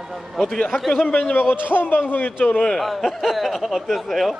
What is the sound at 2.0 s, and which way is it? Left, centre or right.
Speech, left.